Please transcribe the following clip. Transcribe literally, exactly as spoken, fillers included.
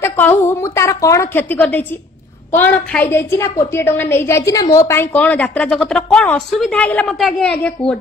କହୁ, ମୁଁ ତାର କଣ କ୍ଷତି କରିଦେଇଛି, କଣ ଖାଇଦେଇଛି, ନା କୋଟିଏ ଟଙ୍କା ନେଇଯାଇଛି, ନା ମୋ ପାଇଁ କଣ ଯାତ୍ରା ଜଗତର କଣ ଅସୁବିଧା ହେଇଗଲା, ମତେ ଆଜ୍ଞା ଆଜ୍ଞା କୁହ।